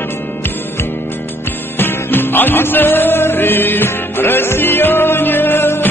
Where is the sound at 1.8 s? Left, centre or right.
Left.